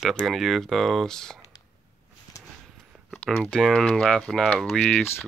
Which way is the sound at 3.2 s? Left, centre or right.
Centre.